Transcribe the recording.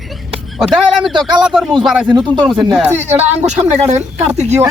ও দেখাইলাম তো কালা তরমুজ বাড়াইছে, নতুন তরমুজ না। বুঝছি, এটা আঙ্গুর সামনে কাটেন, কাটতে কি?